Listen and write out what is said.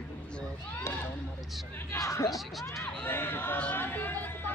Run मारे।